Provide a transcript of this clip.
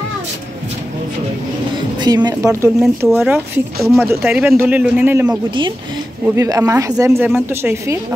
في برضو ال mint ورا، في هما تقريبا دول اللونين اللي موجودين، وبيبقى معاه حزام زي ما أنتم شايفين.